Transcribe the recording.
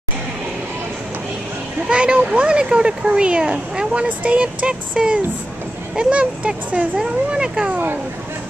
But I don't want to go to Korea. I want to stay in Texas. I love Texas. I don't want to go.